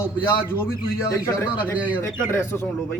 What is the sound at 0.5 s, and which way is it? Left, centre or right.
Speech, left.